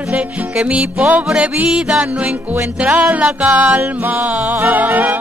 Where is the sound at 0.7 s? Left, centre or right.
Right.